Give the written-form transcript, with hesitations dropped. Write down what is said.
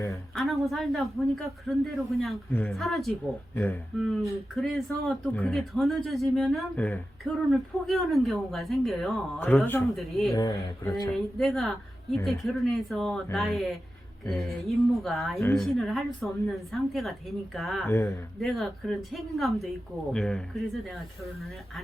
안 하고 살다 보니까 그런 대로 그냥 사라지고 그래서 또 그게 더 늦어지면은 결혼을 포기하는 경우가 생겨요. 그렇죠. 여성들이. 예, 그렇죠. 내가 이때 결혼해서 나의 임무가 임신을 할 수 없는 상태가 되니까 내가 그런 책임감도 있고 그래서 내가 결혼을 안